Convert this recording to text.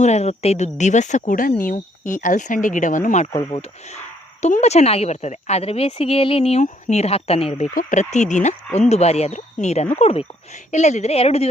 365 ದಿವಸ ಕೂಡ ನೀವು ಈ ಅಲಸಂಡೆ ಗಿಡವನ್ನು ಮಾಡ್ಕೊಳ್ಬೋದು. ತುಂಬ ಚೆನ್ನಾಗಿ ಬರ್ತದೆ. ಆದರೆ ಬೇಸಿಗೆಯಲ್ಲಿ ನೀವು ನೀರು ಹಾಕ್ತಾನೆ ಇರಬೇಕು. ಪ್ರತಿದಿನ ಒಂದು ಬಾರಿ ಆದರೂ ನೀರನ್ನು ಕೊಡಬೇಕು. ಇಲ್ಲದಿದ್ದರೆ 2 ದಿವಸ.